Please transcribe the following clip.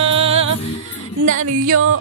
何よ。